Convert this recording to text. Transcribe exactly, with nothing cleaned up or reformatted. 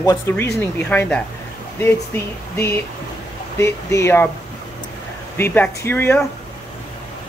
What's the reasoning behind that? It's the the the the uh, the bacteria.